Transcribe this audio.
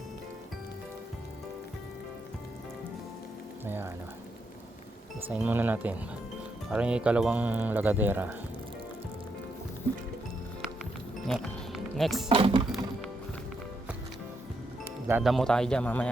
Ayan, oh. Design muna natin. Parang yung ikalawang lagadera. Yan. Next. Dadamo tayo dyan mamaya.